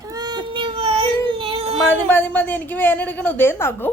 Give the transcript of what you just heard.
മതി മതി മതി, എനിക്ക് വേനെടുക്കണു. ദേ നഖം.